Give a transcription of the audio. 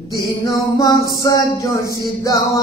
دینو مقصد جوشی دعوت۔